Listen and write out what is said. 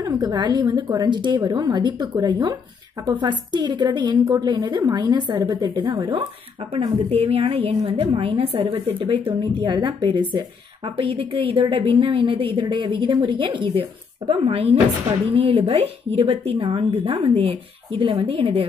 நமக்கு வேல்யூ வந்து குறைஞ்சிட்டே வரும், மதிப்பு குறையும். அப்போ ஃபஸ்ட்டு இருக்கிறது எண் கோட்டில் என்னது? -68 தான் வரும். அப்போ நமக்கு தேவையான எண் வந்து -68/96 தான் பெருசு. அப்போ இதுக்கு இதோட பின்னம் என்னது? இதனுடைய விகிதமுறு எண் இது. அப்போ -17/24 தான் வந்து இதில் வந்து எனது.